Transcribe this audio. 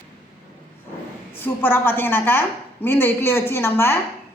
சூப்பராக பார்த்தீங்கன்னாக்கா மீந்த இட்லியை வச்சு நம்ம.